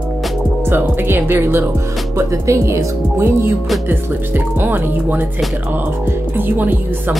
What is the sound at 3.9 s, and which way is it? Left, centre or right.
Speech, right.